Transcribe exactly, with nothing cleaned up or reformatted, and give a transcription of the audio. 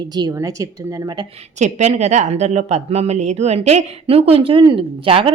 జీవన చెప్తుందనమాట. చెప్పాను కదా అందరిలో పద్మమ్మ లేదు అంటే నువ్వు కొంచెం జాగ్రత్త.